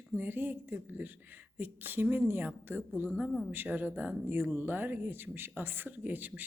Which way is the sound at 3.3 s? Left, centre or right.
Centre.